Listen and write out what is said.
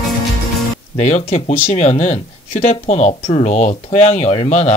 네, 이렇게 보시면은 휴대폰 어플로 토양이 얼마나